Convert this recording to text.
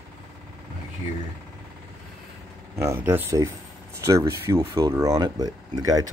Right here. It does say service fuel filter on it, but the guy